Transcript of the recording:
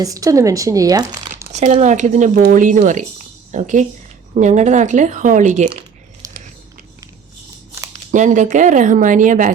Just ഒന്ന് mention ചെയ്യുക. ചില നാട്ടിൽ ഇതിനെ ബോളി എന്ന് പറയും. ഓക്കെ, ഞങ്ങളുടെ നാട്ടിൽ ഹോളിഗെ. ഞാനിതൊക്കെ റഹ്മാനിയ.